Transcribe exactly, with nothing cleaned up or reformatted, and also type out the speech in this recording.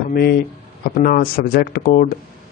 हमें अपना subject code.